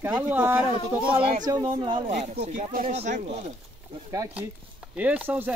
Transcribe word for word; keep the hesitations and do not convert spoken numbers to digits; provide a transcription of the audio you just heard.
Cá, Luara, estou falando seu nome lá, Luara. Você já apareceu, Luara. Vai ficar aqui. Esses são os